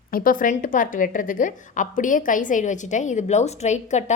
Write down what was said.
இப்போ front part வெட்டுறதுக்கு அப்படியே கை சைடு வச்சுட்டேன். இது ப்ளவுஸ் ஸ்ட்ரைட் கட்டாக.